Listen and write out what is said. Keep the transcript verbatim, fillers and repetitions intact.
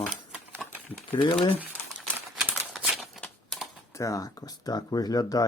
Відкрили. Так, ось так виглядає.